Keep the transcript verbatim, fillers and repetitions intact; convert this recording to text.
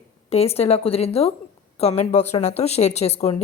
Taste ఎలా కుదిరిందో comment బాక్స్లో నాతో షేర్ చేసుకోండి.